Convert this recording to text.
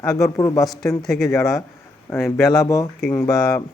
Agarpur bus stand থেকে যারা বেলাব কিংবা